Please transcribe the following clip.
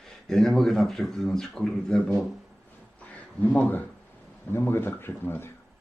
Ja nie mogę tak przeklinać, kurde, bo nie mogę. Nie mogę tak przeklinać.